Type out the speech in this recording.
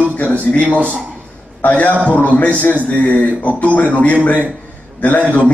Que recibimos allá por los meses de octubre, noviembre del año.